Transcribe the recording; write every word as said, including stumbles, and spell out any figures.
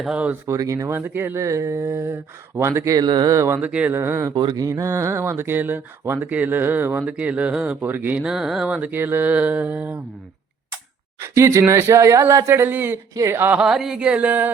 House पोरगीनं वांद केलं, वांद केलं, वांद केलं, पोरगीनं वांद केलं, वांद केलं, वांद केलं, पोरगीनं वांद केलं. तिची नशा याला चढली, हे आहारी गेलं.